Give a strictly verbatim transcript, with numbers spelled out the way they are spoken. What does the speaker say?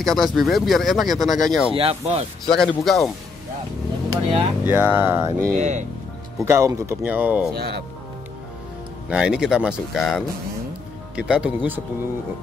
Kata S B B M biar enak ya tenaganya Om. Siap bos. Silakan dibuka Om. Siap. Saya buka ya. Ya ini. Oke. Buka Om tutupnya Om. Siap. Nah ini kita masukkan. Hmm. Kita tunggu sepuluh.